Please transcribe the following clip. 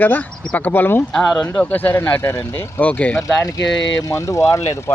కదా ఈ పక్క పొలము? రెండు ఒకేసారి నాటారండి. ఓకే. మరి దానికి మందు వాడలేదు.